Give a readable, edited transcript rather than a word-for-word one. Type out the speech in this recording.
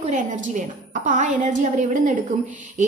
ഒരു എനർജി വേണം. അപ്പൊ ആ എനർജി അവർ എവിടെ നിന്ന് എടുക്കും?